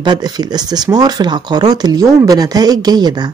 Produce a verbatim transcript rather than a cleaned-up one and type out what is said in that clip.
البدء في الاستثمار في العقارات اليوم بنتائج جيدة.